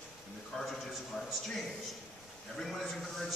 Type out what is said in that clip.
and the cartridges are exchanged. Everyone is encouraged.